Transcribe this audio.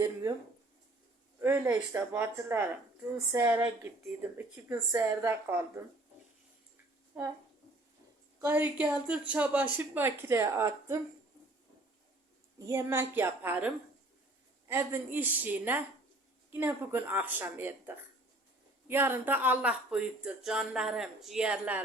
Vermiyorum. Öyle işte bacılarım. Dün seyre gittiydim. 2 gün seyirde kaldım. Ha. Gayrı geldim, çamaşır makineye attım. Yemek yaparım. Evin işine yine bugün akşam ettik. Yarın da Allah büyüktür canlarım, ciğerlerim.